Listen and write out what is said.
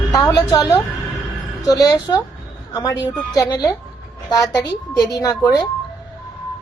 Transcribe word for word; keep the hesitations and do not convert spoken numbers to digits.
তাহলে চলো, চলে এসো আমার ইউটিউব চ্যানেলে, তাড়াতাড়ি দেরি না করে।